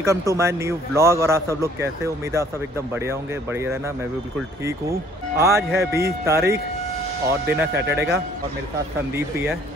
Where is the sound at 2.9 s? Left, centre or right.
Centre.